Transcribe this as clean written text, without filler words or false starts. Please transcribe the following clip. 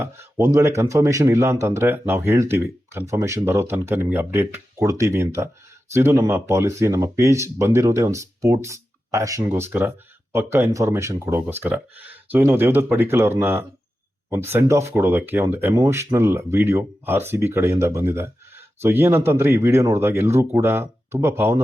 ಒಂದ್ ವೇಳೆ ಕನ್ಫರ್ಮೇಷನ್ ಇಲ್ಲ ಅಂತಂದ್ರೆ ನಾವು ಹೇಳ್ತೀವಿ, ಕನ್ಫರ್ಮೇಷನ್ ಬರೋ ತನಕ ನಿಮಗೆ ಅಪ್ಡೇಟ್ ಕೊಡ್ತೀವಿ ಅಂತ. ಸೊ ಇದು ನಮ್ಮ ಪಾಲಿಸಿ. ನಮ್ಮ ಪೇಜ್ ಬಂದಿರೋದೇ ಒಂದು ಸ್ಪೋರ್ಟ್ಸ್ ಪ್ಯಾಷನ್ಗೋಸ್ಕರ, ಪಕ್ಕಾ ಇನ್ಫಾರ್ಮೇಶನ್ ಕೊಡೋಗೋಸ್ಕರ. ಸೊ ಇನ್ನು ದೇವದತ್ ಪಡಿಕ್ಕಲ್ ಅವ್ರನ್ನ ಒಂದು ಸೆಂಡ್ ಆಫ್ ಕೊಡೋದಕ್ಕೆ ಒಂದು emotional video RCB ಕಡೆಯಿಂದ ಬಂದಿದೆ. ಸೊ ಏನಂತಂದ್ರೆ, ಈ ವಿಡಿಯೋ ನೋಡಿದಾಗ ಎಲ್ಲರೂ ಕೂಡ ತುಂಬಾ ಭಾವನಾ.